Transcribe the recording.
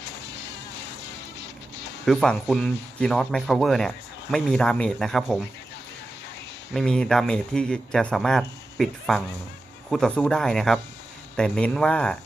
คือฝั่งคุณจีนอสแมคคาเวอร์เนี่ยไม่มี damage นะครับผม ไม่มี damage ที่จะสามารถปิดฝั่งคู่ต่อสู้ได้นะครับ แต่เน้นว่า